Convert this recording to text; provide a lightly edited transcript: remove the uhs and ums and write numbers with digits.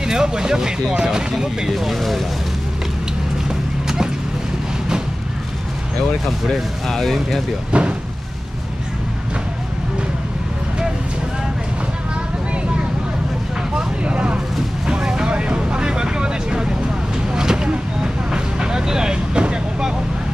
昨天小金鱼也没有来。哎，我咧看不认啊，恁听到。